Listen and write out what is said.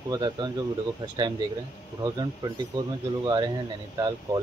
आपको बताता हूँ जो वीडियो को फर्स्ट टाइम देख रहे हैं, 2024 में जो लोग आ रहे हैं नैनीताल।